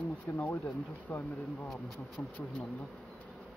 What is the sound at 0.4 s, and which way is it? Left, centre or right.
Speech, left.